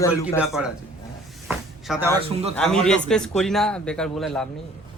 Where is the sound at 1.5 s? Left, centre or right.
Centre.